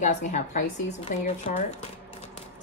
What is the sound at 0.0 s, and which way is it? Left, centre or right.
Speech, left.